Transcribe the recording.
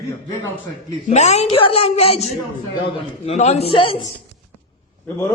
Wait outside, please. Mind your language. Nonsense.